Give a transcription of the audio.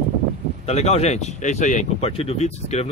Tá legal, gente? É isso aí, hein? Compartilhe o vídeo, se inscreva no